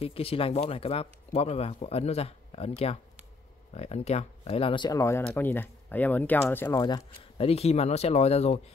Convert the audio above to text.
Cái xi lanh bóp này, các bác bóp nó vào, ấn nó ra, ấn keo. Đấy, ấn keo. Đấy là nó sẽ lòi ra này, các nhìn này. Đấy, em ấn keo là nó sẽ lòi ra. Đấy thì khi mà nó sẽ lòi ra rồi.